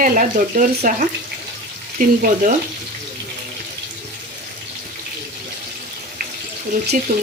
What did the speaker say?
ಎಲ್ಲ ದೊಡ್ಡವರು ಸಹ ತಿನ್ಬೋದು. ರುಚಿ ತುಂಬ.